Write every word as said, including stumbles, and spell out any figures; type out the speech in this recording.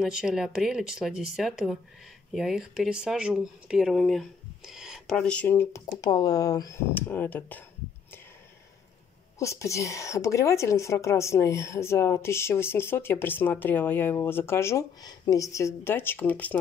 В начале апреля, числа десятого, я их пересажу первыми. Правда, еще не покупала этот, господи, обогреватель инфракрасный. За тысячу восемьсот я присмотрела. Я его закажу вместе с датчиком. Мне просто